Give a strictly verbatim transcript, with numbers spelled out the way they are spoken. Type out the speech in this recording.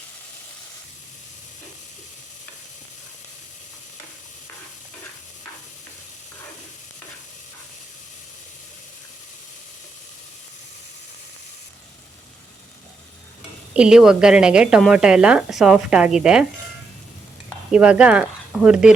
ಇಲ್ಲಿ ಒಗ್ಗರಣೆಗೆ ಟೊಮೊಟೊ ಎಲ್ಲ ಸಾಫ್ಟ್ ಆಗಿದೆ. ಇವಾಗ ಹುರಿದಿರೋ.